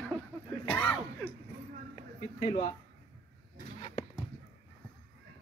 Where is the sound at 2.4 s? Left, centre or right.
Centre.